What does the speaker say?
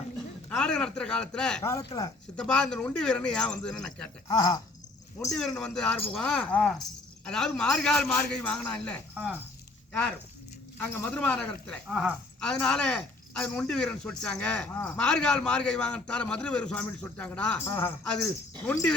நாடகம் நடத்துற காலத்துல சித்தப்பா இந்த நொண்டி வீரன் ஏன் வந்ததுன்னு நான் கேட்டேன். நொண்டி வீரன் வந்து ஆறுமுகம், அதாவது மார்கால் மார்கை வாங்கினா இல்ல யாரு அங்க மதுரை மாநகரத்துல, அதனால அது நொண்டி வீரன் சொல்லிட்டாங்க. மார்கால் மார்கை வாங்கினால மதுரை வீர சுவாமின்னு சொல்லிட்டாங்கடா. அது நொண்டி.